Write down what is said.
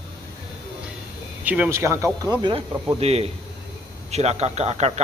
Tivemos que arrancar o câmbio, né? Para poder tirar a carcaça.